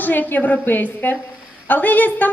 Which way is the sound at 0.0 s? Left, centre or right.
Left.